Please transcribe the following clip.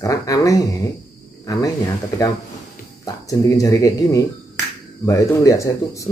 Sekarang anehnya ketika tak jentikin jari kayak gini, Mbak itu melihat saya itu.